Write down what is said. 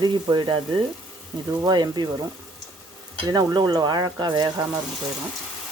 உருகி போயிடாது, மெதுவாக எம்பி வரும். இல்லைன்னா உள்ளே உள்ள வாழைக்காய் வேகாமல் இருந்து போயிடும்.